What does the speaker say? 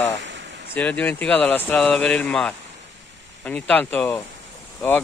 Si era dimenticata la strada per il mare. Ogni tanto lo.